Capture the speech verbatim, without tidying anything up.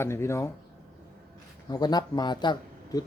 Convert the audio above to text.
นี่พี่น้อง เราก็นับมาจากจุด